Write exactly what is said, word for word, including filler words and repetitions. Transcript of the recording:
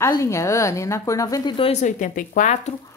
A linha Anne na cor noventa e dois oitenta e quatro.